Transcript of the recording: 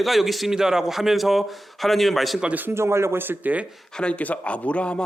여기 있습니다라고 하면서 하나님의 말씀 가운데 순종하려고 했을 때 하나님께서 아브라함아.